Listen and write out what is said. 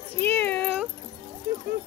You.